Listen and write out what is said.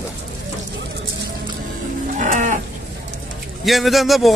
Yenidən də.